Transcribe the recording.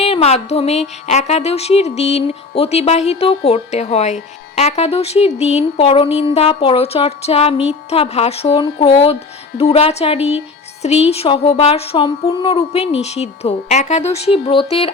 মাধ্যমে একাদশীর দিন অতিবাহিত করতে হয়। একাদশীর দিন পরনিন্দা, পরচর্চা, মিথ্যা ভাষণ, ক্রোধ, দুরাচারী, স্ত্রী সহবাস সম্পূর্ণরূপে নিষিদ্ধ। একাদশী ব্রতের